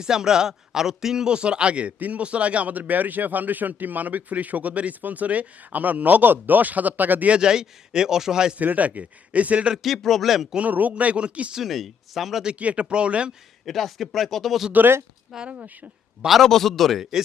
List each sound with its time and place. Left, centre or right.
0.0 s a man's voice: centre; by 7.3 s right
7.3 s speech: centre
8.5 s a man's voice: right
9.8 s speech: centre
10.6 s a man's voice: right
11.5 s speech: centre
12.5 s a man's voice: right
13.7 s speech: centre
14.7 s a man's voice: right
16.4 s speech: centre